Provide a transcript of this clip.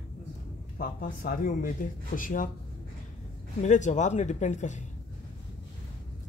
पापा, सारी उम्मीदें, खुशियाँ मेरे जवाब ने डिपेंड कर रही हैं।